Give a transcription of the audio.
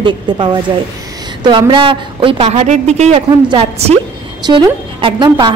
দেখতে পাওয়া যায়। তো আমরা ওই পাহাড়ের দিকেই এখন যাচ্ছি। চলুন একদম।